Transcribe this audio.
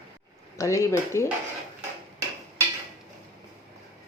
కలిగి పెట్టి.